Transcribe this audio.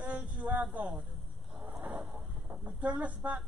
Age, you are God. You turn us back.